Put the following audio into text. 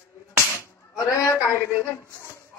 अरे काय करायचं?